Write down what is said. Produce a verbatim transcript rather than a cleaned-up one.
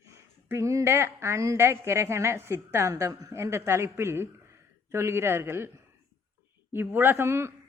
பிண்ட அண்ட கிரகண சித்தாந்தம் என்ற தலைப்பில் சொல்கிறார்கள். இவ்வுலகம்.